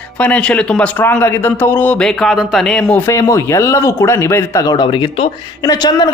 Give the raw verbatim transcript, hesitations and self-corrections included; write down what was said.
Financially ತುಂಬಾ strong ಆಗಿದ್ದಂಥವ್ರು, ಬೇಕಾದಂಥ name fame ಎಲ್ಲವೂ ಕೂಡ ನಿವೇದಿತಾ ಗೌಡ ಅವರಿಗಿತ್ತು. ಇನ್ನು ಚಂದನ್.